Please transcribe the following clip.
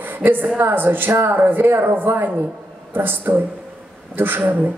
Без разу, чару, веру, вани. Простой, душевный.